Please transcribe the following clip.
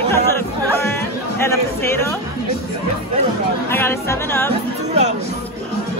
It comes with a corn and a potato. I got a 7 Up. $2.